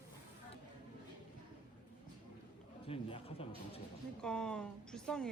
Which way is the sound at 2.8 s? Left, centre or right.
Left.